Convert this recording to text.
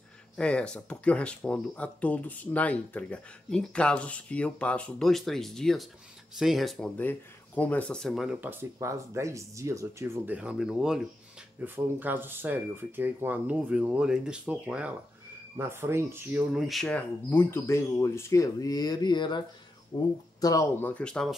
é essa, porque eu respondo a todos na íntegra. Em casos que eu passo 2, 3 dias sem responder, como essa semana eu passei quase 10 dias, eu tive um derrame no olho, foi um caso sério, eu fiquei com a nuvem no olho, ainda estou com ela na frente, eu não enxergo muito bem o olho esquerdo, e ele era o trauma que eu estava.